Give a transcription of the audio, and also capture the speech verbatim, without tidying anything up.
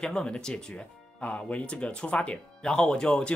篇论文的解决啊为这个出发点，然后我就进。